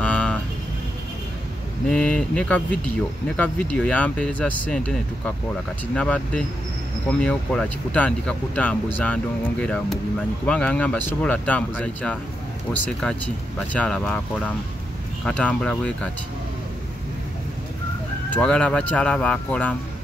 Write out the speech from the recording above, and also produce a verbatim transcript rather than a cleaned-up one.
Ne, ne ka vidiyo ne ka vidiyo yampeereza ssente ne tukakola. Kati nabadde nkomyewo kukola kikutandika kutambuza ndongo ng'era mubimanyi, kubanga ngamba sobola tambuza kya oseka ki bakyala baakolamu katambula bwe kati. Twagala bakyala baakolamu.